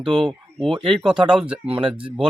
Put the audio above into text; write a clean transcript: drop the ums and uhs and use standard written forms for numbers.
তো ও এই কথাটাও মানে।